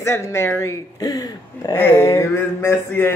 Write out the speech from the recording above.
Said Mary. Hey, if it's messy.